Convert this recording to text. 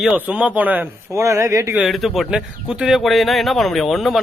ஐயோ சும்மா போனேன் வேட்டிகளை எடுத்து போட்டுன்னு குத்துதே கூடனா என்ன பண்ண முடியும்? ஒன்றும்.